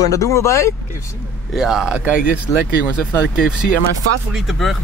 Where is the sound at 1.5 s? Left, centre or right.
Centre.